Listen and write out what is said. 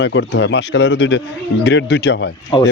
করতে হয়। মাসকালারও দুইটা গ্রেড দুইটা হয়।